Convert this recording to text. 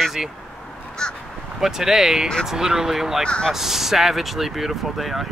Crazy. But today, it's literally like a savagely beautiful day out here.